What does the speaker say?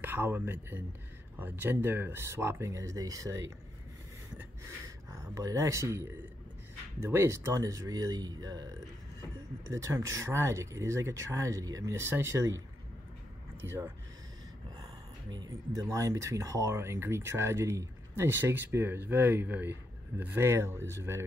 Empowerment and gender swapping, as they say. But it actually, the way it's done is really, the term tragic, it is like a tragedy. I mean, essentially, these are, I mean, the line between horror and Greek tragedy and Shakespeare is very, very, the veil is very